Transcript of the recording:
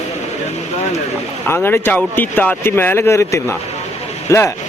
അങ്ങനെ ചവിട്ടി താത്തി മേലെ കയറി തിരുന്ന അല്ലേ?